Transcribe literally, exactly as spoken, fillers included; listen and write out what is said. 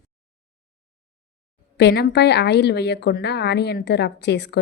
పెనంపై oil వేయకుండా ఆనియన్తో rub చేసుకొని.